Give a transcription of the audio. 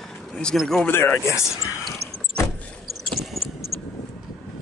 He's gonna go over there, I guess.